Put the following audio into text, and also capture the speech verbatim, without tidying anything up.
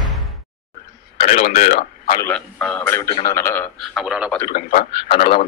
கடையில் வந்து ஆள் இல்லை, வேலையை விட்டு நின்னதுனால நான் ஒரு ஆளாக பார்த்துட்டு இருக்கேங்கப்பா. அதனால தான்.